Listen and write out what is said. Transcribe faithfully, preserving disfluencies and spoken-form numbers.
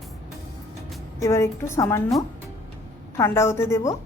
এবার একটু সামান্য ঠান্ডা হতে দেব।